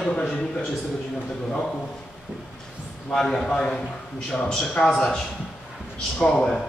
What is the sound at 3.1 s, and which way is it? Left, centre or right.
Speech, centre.